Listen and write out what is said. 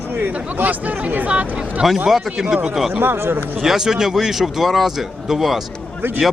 Та покличте організаторів. Хто Ганьба таким депутатам. Я сьогодні вийшов два рази до вас. Я